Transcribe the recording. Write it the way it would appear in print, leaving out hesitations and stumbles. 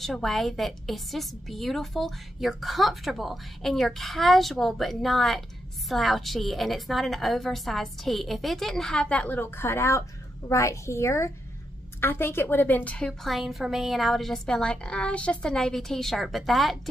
A way that it's just beautiful. You're comfortable and you're casual, but not slouchy, and it's not an oversized tee. If it didn't have that little cutout right here, I think it would have been too plain for me, and I would have just been like, it's just a navy t-shirt. But that